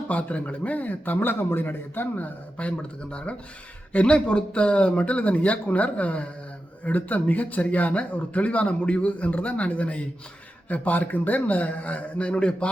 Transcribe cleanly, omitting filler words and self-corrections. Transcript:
பாத்திரங்களுமே தமிழக மொழி நடையைத்தான் பயன்படுத்துகின்றார்கள். என்னை பொறுத்த மட்டும் இதன் இயக்குனர் எடுத்த மிகச் சரியான ஒரு தெளிவான முடிவு என்றுதான் நான் இதனை பார்க்கின்றேன். என்னுடைய.